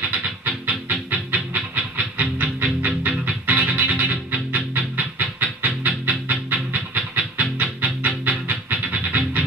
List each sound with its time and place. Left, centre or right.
0.2 s music: right